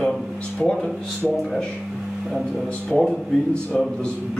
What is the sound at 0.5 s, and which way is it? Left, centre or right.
Speech, centre.